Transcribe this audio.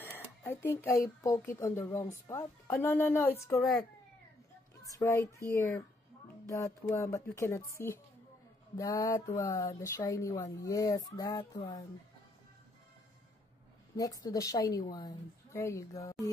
I think I poke it on the wrong spot. Oh, no, no, no, it's correct. It's right here. That one, but you cannot see. That one, the shiny one. Yes, that one. Next to the shiny one. There you go.